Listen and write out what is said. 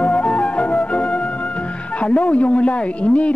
Hallo jongelui in Nederland.